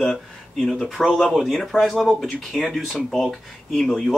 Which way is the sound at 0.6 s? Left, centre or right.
Centre.